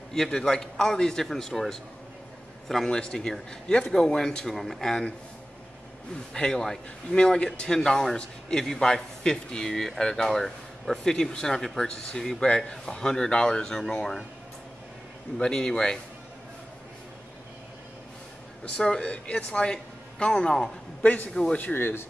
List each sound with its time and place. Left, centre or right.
0.1 s a man's voice: centre
6.3 s a man's voice: centre
15.3 s a man's voice: centre
18.6 s a man's voice: centre
21.0 s a man's voice: left
21.3 s a man's voice: centre
21.5 s speech: left